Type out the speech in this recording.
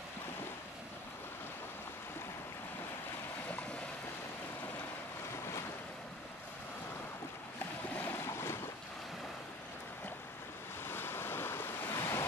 (no speech)